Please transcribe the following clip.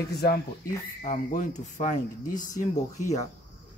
Example, if I'm going to find this symbol here.